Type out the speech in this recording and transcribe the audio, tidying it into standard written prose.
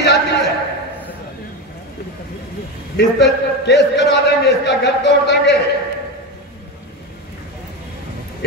जाती है। इस पर केस करा देंगे, इसका घर तोड़ देंगे।